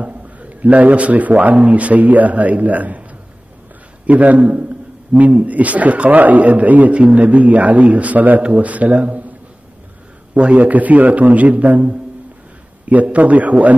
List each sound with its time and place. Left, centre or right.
0.0 s a man's voice: right
4.0 s a man's voice: right
10.3 s a man's voice: right